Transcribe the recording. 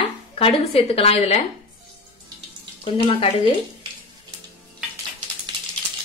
கடுகு சேர்த்துக்கலாம். இதுல கொஞ்சமா கடுகு.